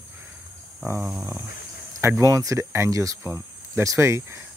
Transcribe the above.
advanced angiosperm. That's why